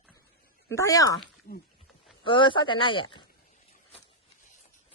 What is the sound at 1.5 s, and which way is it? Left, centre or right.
Speech, left.